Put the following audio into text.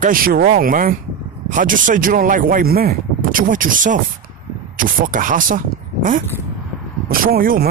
Got you wrong, man. How'd you say you don't like white men? But you white yourself. You fucking hassa? Huh? What's wrong with you, man?